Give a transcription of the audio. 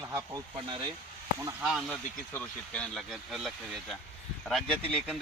हा पाऊस पडणार आहे, म्हणून हा अंदाज देखील सर्व शेतकऱ्यांना लक्षात घ्यायचा. राज्यातील एकंदर.